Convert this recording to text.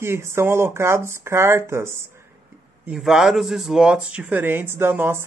Que são alocados cartas em vários slots diferentes da nossa.